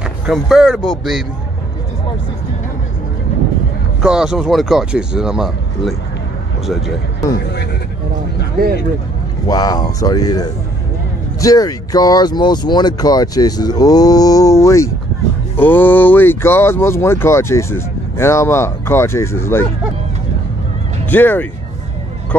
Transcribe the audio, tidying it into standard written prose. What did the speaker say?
Convertible, baby. Is this worth 1,600? Cars Most Wanted Car Chasers, and I'm out. Late. What's that, Jay? And he's bedridden. Wow, sorry to hear that. Jerry, Cars Most Wanted Car Chasers. Oh, wait. Oh, wait. Cars Most Wanted Car Chasers. And I'm out. Car Chasers. Late. Jerry.